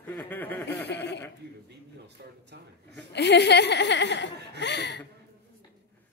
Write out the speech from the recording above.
You even beat me on starting the time.